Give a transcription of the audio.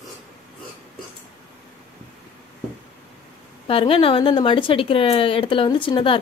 பாருங்க, நான் வந்து அந்த மடிச்சடிக்கிற இடத்துல வந்து சின்னதாக.